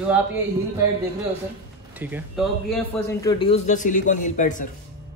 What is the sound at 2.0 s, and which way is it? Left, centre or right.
Speech, centre.